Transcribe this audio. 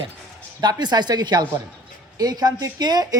ডাপি সাইজটাকে খেয়াল করেন, এইখান থেকে।